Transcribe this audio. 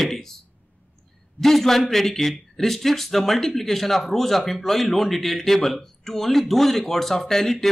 It is. This join predicate restricts the multiplication of rows of employee loan detail table to only those records of Tally.